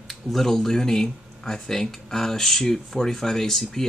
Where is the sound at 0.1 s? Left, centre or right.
Centre.